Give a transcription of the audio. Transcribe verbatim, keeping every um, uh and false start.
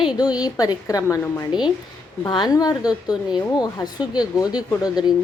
ಇದು ಈ ಪರಿಕ್ರಮನ ಮಾಡಿ. ಭಾನುವಾರದೊತ್ತು ನೀವು ಹಸುಗೆ ಗೋಧಿ ಕೊಡೋದ್ರಿಂದ.